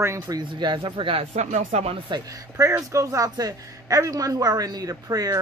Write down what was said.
Brain freeze, you guys. I forgot something else I want to say. Prayers goes out to everyone who are in need of prayer.